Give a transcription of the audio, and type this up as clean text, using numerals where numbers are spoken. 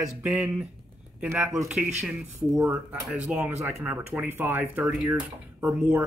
Has been in that location for as long as I can remember, 25, 30 years or more.